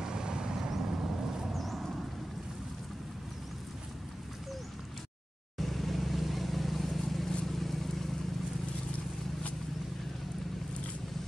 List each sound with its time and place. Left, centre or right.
0.0 s vehicle: centre
1.5 s vehicle: centre
5.6 s vehicle: centre